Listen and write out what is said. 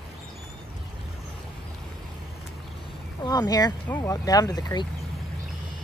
While I'm here, I'll walk down to the Creek.